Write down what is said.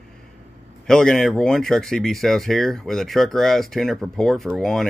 Hello again, everyone. Truck CB Sales here with a Truckrise tune-up report for Juan